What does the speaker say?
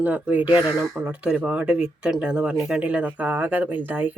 Video ഇടണം, ഉള്ളിടത്ത് ഒരുപാട് വിത്തുണ്ടെന്ന് പറഞ്ഞു. കണ്ടില്ല, അതൊക്കെ ആകെ വലുതായി.